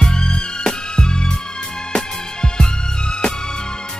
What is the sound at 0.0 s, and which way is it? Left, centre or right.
Music, centre.